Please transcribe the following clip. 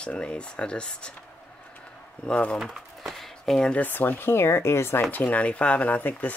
In these, I just love them. And this one here is $19.95, and I think this